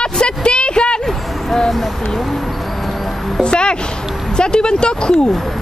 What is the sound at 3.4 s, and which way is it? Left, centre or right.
Speech, left.